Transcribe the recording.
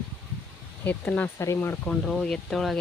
ಎತ್ತನ್ನ ಸರಿ ಮಾಡಿಕೊಂಡ್ರು. ಎತ್ತೊಳಗೆ.